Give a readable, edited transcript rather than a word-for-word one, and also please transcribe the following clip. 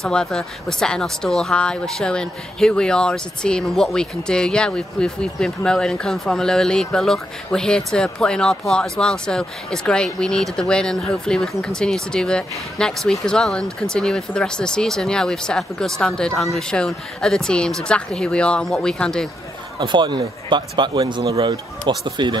However, we're setting our stall high, we're showing who we are as a team and what we can do. Yeah, we've been promoted and come from a lower league, but look, we're here to put in our part as well, so it's great. We needed the win and hopefully we can continue to do it next week as well and continue it for the rest of the season. Yeah, we've set up a good standard and we've shown other teams exactly who we are and what we can do. And finally, back-to-back wins on the road, what's the feeling?